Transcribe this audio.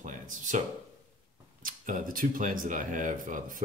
Plans. So the two plans that I have, the